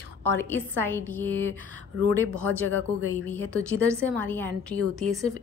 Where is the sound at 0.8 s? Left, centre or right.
Centre.